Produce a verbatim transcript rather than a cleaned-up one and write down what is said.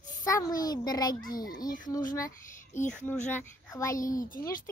Самые дорогие, их нужно, их нужно хвалить. Они же.